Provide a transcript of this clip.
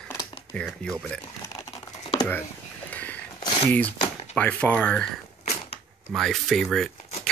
Here, you open it. Go ahead. He's by far my favorite.